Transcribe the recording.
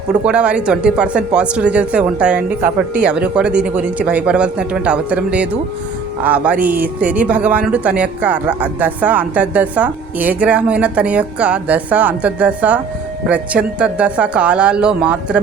ఇప్పుడు కూడా వారి 20% పాజిటివ్ రిజల్ట్సే ఉంటాయండి. కాబట్టి ఎవరు కూడా దీని గురించి భయపడవలసినటువంటి అవసరం లేదు. వారి శని భగవానుడు తన యొక్క దశ, అంతర్దశ, ఏ గ్రహమైనా తన యొక్క దశ, అంతర్దశ, ప్రత్యంత దశ కాలాల్లో మాత్రమే.